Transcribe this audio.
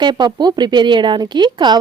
పప్పు ప్రిపేర్ చేయడానికి.